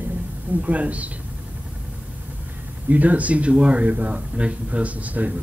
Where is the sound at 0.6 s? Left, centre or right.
Right.